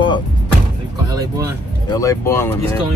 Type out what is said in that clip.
Up. They call LA Boiling. LA Boiling, man.